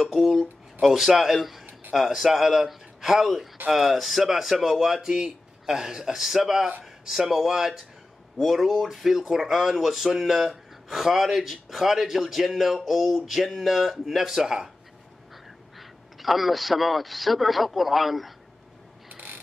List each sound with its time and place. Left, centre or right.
0.0 s speech: centre
15.8 s speech: centre
19.0 s mechanisms: right